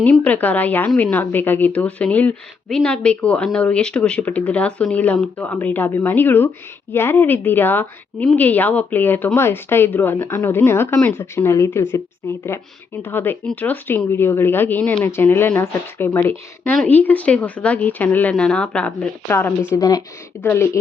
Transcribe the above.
ನಿಮ್ಮ ಪ್ರಕಾರ ಯಾರು ವಿನ್ ಆಗಬೇಕಾಗಿತ್ತು? ಸುನೀಲ್ ವಿನ್ ಆಗಬೇಕು ಅನ್ನೋರು ಎಷ್ಟು ಖುಷಿ ಪಟ್ಟಿದ್ದೀರಾ? ಸುನೀಲ್ ಮತ್ತು ಅಮೃತ ಅಭಿಮಾನಿಗಳು ಯಾರ್ಯಾರಿದ್ದೀರಾ? ನಿಮಗೆ ಯಾವ ಪ್ಲೇಯರ್ ತುಂಬ ಇಷ್ಟ ಇದ್ದರು ಅನ್ನೋದನ್ನು ಕಮೆಂಟ್ ಸೆಕ್ಷನಲ್ಲಿ ತಿಳಿಸಿ ಸ್ನೇಹಿತರೆ. ಇಂತಹದೇ ಇಂಟ್ರೆಸ್ಟಿಂಗ್ ವಿಡಿಯೋಗಳಿಗಾಗಿ ನನ್ನ ಚಾನೆಲನ್ನು ಸಬ್ಸ್ಕ್ರೈಬ್ ಮಾಡಿ. ನಾನು ಈಗಷ್ಟೇ ಹೊಸದಾಗಿ ಚಾನೆಲನ್ನು ಪ್ರಾರಂಭಿಸಿದ್ದೇನೆ. ಇದರಲ್ಲಿ.